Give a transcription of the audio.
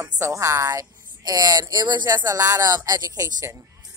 So high. And it was just a lot of education.